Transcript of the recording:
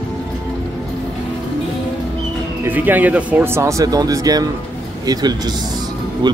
If you can get a 4 sunset on this game, it will